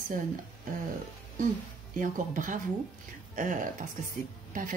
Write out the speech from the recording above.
Ont, et encore bravo, parce que c'est pas facile.